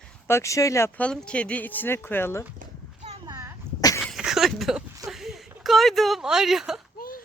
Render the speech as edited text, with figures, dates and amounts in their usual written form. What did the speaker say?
Bak şöyle yapalım. Kediyi içine koyalım. Tamam. Koydum. Koydum Arya.